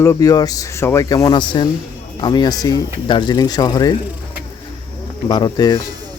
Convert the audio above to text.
Hello viewers, সবাই কেমন আছেন? আমি আছি দার্জিলিং শহরে, ভারতের।